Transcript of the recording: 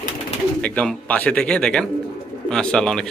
একদম পাশে থেকে দেখেন, মাশাআল্লাহ অনেক।